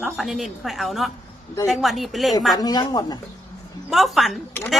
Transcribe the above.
รอฝันเน้นๆค่อยเอาเนาะ ได้ แต่งวันนี้เป็นเลขมัก ได้ฝันหรือยังหมดน่ะ บ่ฝันแต่